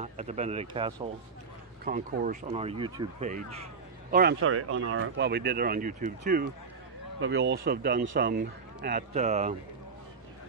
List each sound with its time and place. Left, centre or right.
0.0 s speech: centre